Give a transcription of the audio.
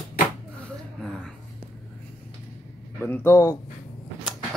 Nah, bentuk.